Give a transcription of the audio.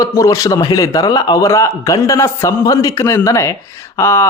53 ವರ್ಷದ ಮಹಿಳೆ ಇದ್ದಾರಲ್ಲ, ಅವರ ಗಂಡನ ಸಂಬಂಧಿಕನಿಂದನೇ ಆ